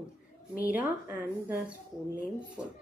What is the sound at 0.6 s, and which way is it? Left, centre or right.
Speech, centre.